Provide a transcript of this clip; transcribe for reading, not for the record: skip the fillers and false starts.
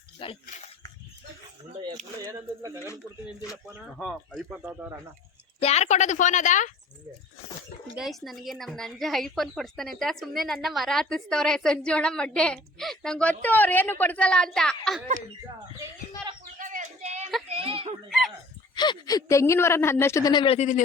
ಯಾರು ಕೊಡೋದು ಫೋನ್ ಅದ? ಗೈಸ್, ನನಗೆ ನಮ್ಮ ನಂಜ ಐಫೋನ್ ಕೊಡಿಸ್ತಾನೆ ಅಂತ ಸುಮ್ಮನೆ ನನ್ನ ಮರ ಹತ್ತಿಸ್ತವ್ರೆ ಸಂಜೋಣ ಮಡ್ಡೆ. ನಂಗೆ ಗೊತ್ತು ಅವ್ರು ಏನು ಕೊಡ್ಸಲ್ಲ ಅಂತ. ತೆಂಗಿನ ಮರ ನನ್ನಷ್ಟು ದಿನ ಬೆಳೆದಿದ್ದೀನಿ.